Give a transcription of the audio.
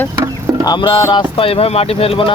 আমরা রাস্তায় এভাবে মাটি ফেলবো না।